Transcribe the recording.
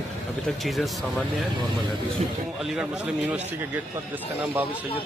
अभी तक चीज़ें सामान्य है, नॉर्मल है। अलीगढ़ मुस्लिम यूनिवर्सिटी के गेट पर, जिसका नाम बाबू सैयद।